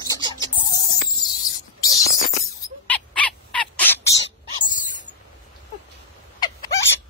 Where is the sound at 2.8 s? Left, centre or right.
Centre.